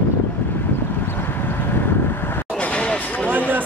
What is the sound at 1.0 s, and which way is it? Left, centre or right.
Vehicle, left.